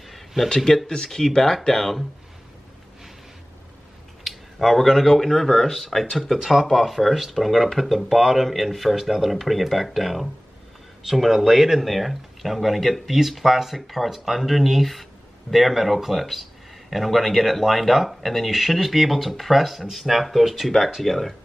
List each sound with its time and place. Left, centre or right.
0.1 s a sound: centre
0.8 s speech: left
4.2 s a sound: centre
5.2 s speech: centre
6.4 s speech: centre
8.2 s a man's voice: centre
8.5 s speech: centre